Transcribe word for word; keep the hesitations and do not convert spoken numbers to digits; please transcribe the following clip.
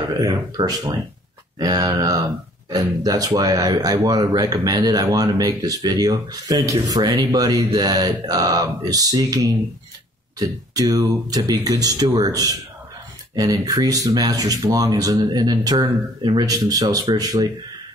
Of it Yeah. personally. And, um, and that's why I, I want to recommend it. I want to make this video. Thank you. For anybody that, um, is seeking to do, to be good stewards and increase the master's belongings and, and in turn enrich themselves spiritually.